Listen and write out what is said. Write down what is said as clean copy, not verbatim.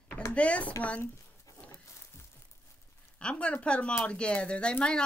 And this one, I'm going to put them all together. They may not